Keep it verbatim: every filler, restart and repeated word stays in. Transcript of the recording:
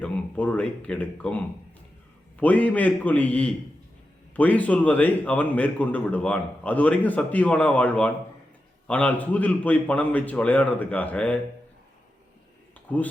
பொருளை கெடுக்கும். பொய் மேற்கொளியி, பொய் சொல்வதை அவன் மேற்கொண்டு விடுவான். அது வரைக்கும் சத்தியவானா வாழ்வான். ஆனால் சூதில் போய் பணம் வச்சு விளையாடுறதுக்காக.